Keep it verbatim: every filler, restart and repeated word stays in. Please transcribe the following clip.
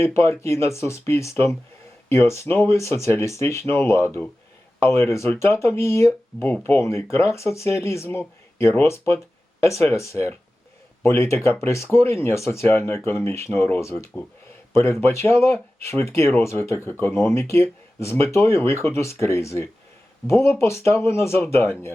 Партії над суспільством і основи соціалістичного ладу, але результатом її був повний крах соціалізму і розпад С Р С Р. Політика прискорення соціально-економічного розвитку передбачала швидкий розвиток економіки з метою виходу з кризи. Було поставлено завдання.